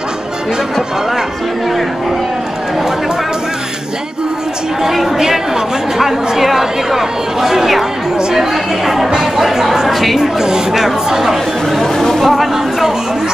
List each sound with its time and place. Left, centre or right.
4.9 s speech: centre
9.8 s a woman's voice: centre
10.1 s speech: centre
12.0 s music: centre
12.4 s a sound: centre